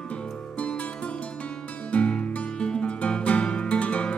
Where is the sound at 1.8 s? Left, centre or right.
Left.